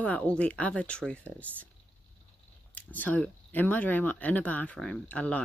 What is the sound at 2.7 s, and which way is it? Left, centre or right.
Speech, centre.